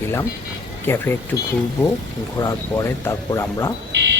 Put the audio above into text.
গেলাম। ক্যাফে একটু ঘুরবো, ঘোরার পরে তারপর আমরা।